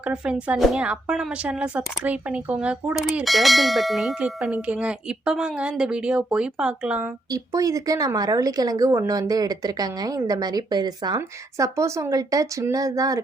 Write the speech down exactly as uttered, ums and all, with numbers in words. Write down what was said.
ஃப்ரெண்ட்ஸாக நீங்கள் அப்போ நம்ம சேனலை சப்ஸ்கிரைப் பண்ணிக்கோங்க. கூடவே இருக்க பெல் பட்டனையும் கிளிக் பண்ணிக்கோங்க. இப்போ வாங்க இந்த வீடியோவை போய் பார்க்கலாம். இப்போ இதுக்கு நான் மரவள்ளி கிழங்கு ஒன்று வந்து எடுத்திருக்கேங்க, இந்த மாதிரி பெருசாக. சப்போஸ் உங்கள்கிட்ட சின்னதாக.